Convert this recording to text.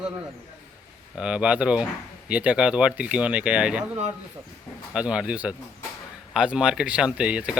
बाजारभाव येत्या काळात वाढतील किंवा नाही, काही आयडिया? अजून 8 दिवसात. अजून 8 दिवसात. आज मार्केट शांत आहे, याचं.